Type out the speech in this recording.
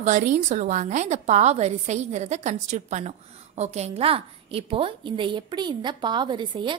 வரின்னு சொல்லுவாங்க. இந்த பாவரிசைங்கிறத கன்ஸ்டியூட் பண்ணும். ஓகேங்களா? இப்போ இந்த எப்படி இந்த பாவரிசையை